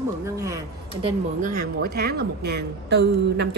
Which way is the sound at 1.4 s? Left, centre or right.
Right.